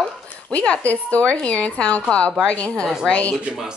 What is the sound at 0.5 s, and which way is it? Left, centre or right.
Speech, left.